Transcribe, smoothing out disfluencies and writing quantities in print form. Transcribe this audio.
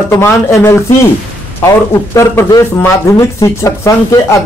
वर्तमान एमएलसी और उत्तर प्रदेश माध्यमिक शिक्षक संघ के।